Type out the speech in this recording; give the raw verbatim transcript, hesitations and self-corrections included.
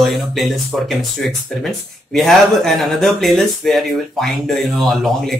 you know playlist for chemistry experiments. We have an another playlist where you will find uh, you know a long lecture.